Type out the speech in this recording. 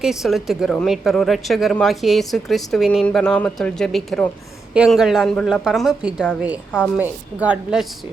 செலுத்துகிறோம். மீட்பரும் இரட்சகருமாகிய இயேசு கிறிஸ்துவின் இன்ப நாமத்தில் ஜெபிக்கிறோம் எங்கள் அன்புள்ள பரமபிதாவே, ஆமென். God bless you.